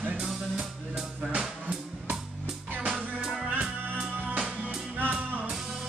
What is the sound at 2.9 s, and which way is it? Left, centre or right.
Music, centre.